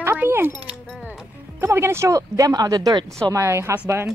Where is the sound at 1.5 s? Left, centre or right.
Right.